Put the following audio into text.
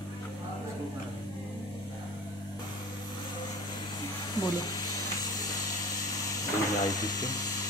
बोलो। मैं आई थी।